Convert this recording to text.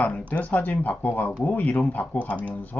않을 때 사진 바꿔가고 이름 바꿔가면서.